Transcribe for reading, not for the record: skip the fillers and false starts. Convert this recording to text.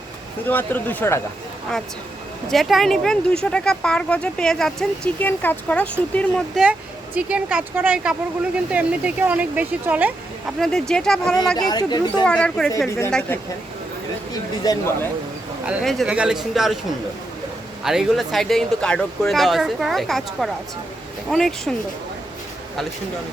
শুধুমাত্র 200 টাকা। আচ্ছা, যেটাই নেবেন 200 টাকা পার গজে পেয়ে যাচ্ছেন। চিকেন কাজ করা, সুতির মধ্যে চিকেন কাজ করা এই কাপড়গুলো কিন্তু এমনি থেকে অনেক বেশি চলে। আপনাদের যেটা ভালো লাগে একটু দ্রুত অর্ডার করে ফেলবেন। দেখেন, ডিজাইন বলে। আর এই যে এই কালেকশনটা আরো সুন্দর। আর এগুলো সাইডে কিন্তু কাট আউট করে দেওয়া আছে, কাটার করা দেখেন। কাজ করা আছে, অনেক সুন্দর। কালেকশনটা অনেক।